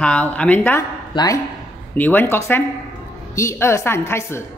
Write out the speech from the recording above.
好，阿曼达，来，你问国 Sam，一二三，开始。